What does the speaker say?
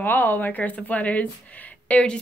All my cursive letters. It would just